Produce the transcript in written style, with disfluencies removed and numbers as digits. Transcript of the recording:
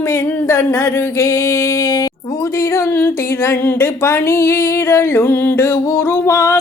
எந்த நருகே. உதிரந்திரண்டு பணியீரலுண்டு உருவா.